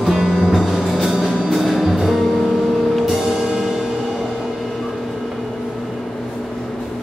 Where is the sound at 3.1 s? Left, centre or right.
Centre.